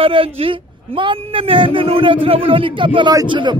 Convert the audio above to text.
እንጂ ማንም ይህንን እውነት ነው ብሎ ሊቀበል አይችልም።